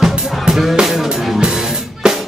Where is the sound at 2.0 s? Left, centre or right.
Centre.